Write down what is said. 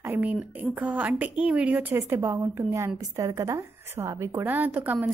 I mean ఇంకా అంటే ఈ వీడియో చేస్తే బాగుంటుంది అనిపిస్తుంది కదా, సో అవి కూడా నాతో కమెంట్స్.